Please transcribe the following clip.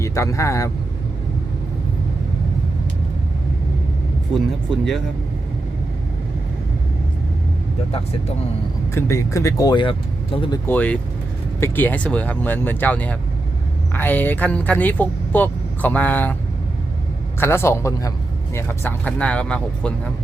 4 ตัน 5ครับ ฝุ่นครับฝุ่นเยอะครับ เดี๋ยวตักเสร็จต้องขึ้นไปโกยครับต้องขึ้นไปโกย ไปเกลี่ยให้เสมอครับเหมือนเจ้านี้ครับ ไอ้คันนี้พวกเขามา คันละ2 คนครับเนี่ยครับ3 คันหน้าก็มา6 คนครับ